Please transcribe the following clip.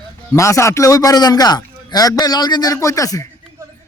মাছ আটলে ওই পারে যান গা। একবার লাল গেঞ্জি কইতাছে।